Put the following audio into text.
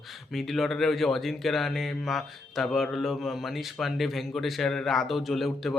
Middle অর্ডারে ওই যে অজিঙ্ক্য রাহানে, তারপর হলো মনীষ পান্ডে, ভেঙ্কটেশ আয়াররা আদৌ জ্বলে উঠতে।